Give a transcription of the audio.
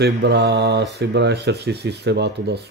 Sembra essersi sistemato da solo.